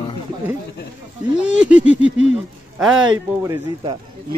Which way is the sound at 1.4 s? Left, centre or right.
Centre.